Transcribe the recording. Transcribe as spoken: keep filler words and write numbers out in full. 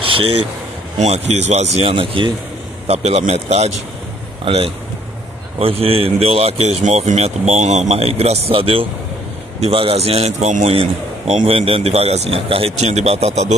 Cheio, um aqui esvaziando aqui, tá pela metade. Olha aí. Hoje não deu lá aqueles movimentos bons não, mas graças a Deus, devagarzinho a gente vamos indo. Vamos vendendo devagarzinho. A carretinha de batata doce.